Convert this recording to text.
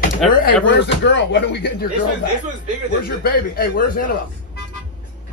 Where's the girl? When are we getting your girl back? This one's bigger than Where's your baby? Hey, where's Annabelle?